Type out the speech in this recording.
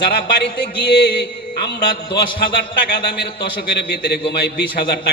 যারা বাড়িতে গিয়ে আমরা 10,000 টাকা দামের তশকের ভিতরে ঘুমাই, 20,000 টাকা।